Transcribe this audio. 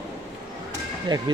Jak